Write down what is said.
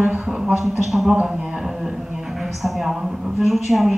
Właśnie też na bloga nie wstawiałam. Wyrzuciłam.